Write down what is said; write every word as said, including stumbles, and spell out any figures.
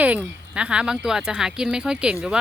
ก่งนะคะ บางตัวอาจจะหากินไม่ค่อยเก่งหรือว่า